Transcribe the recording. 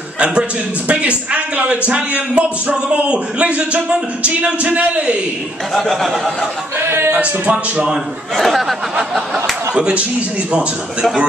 And Britain's biggest Anglo-Italian mobster of them all, ladies and gentlemen, Gino Ginelli. That's the punchline. With a cheese in his bottom that grew.